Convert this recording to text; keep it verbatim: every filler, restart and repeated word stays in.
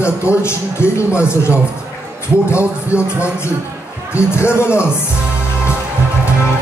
Der Deutschen Kegelmeisterschaft zweitausendvierundzwanzig, die Travelers.